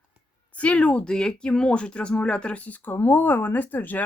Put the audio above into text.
Ці люди, які можуть розмовляти російською мовою, вони стають жертвами.